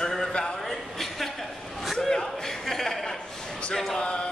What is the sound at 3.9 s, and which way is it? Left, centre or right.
Speech, left.